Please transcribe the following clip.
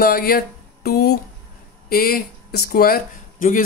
आ गया 2a square जो कि।